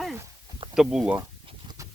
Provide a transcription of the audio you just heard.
Та була.